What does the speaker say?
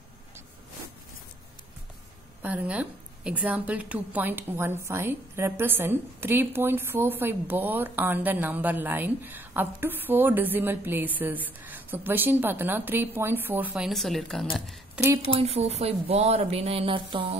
பாருங்க, example 2.15 represent 3.45 bar on the number line up to 4 decimal places. So question பார்த்தோன்னா 3.45 னு சொல்லியிருக்காங்க. 3.45 bar அப்படின்னா என்ன அர்த்தம்?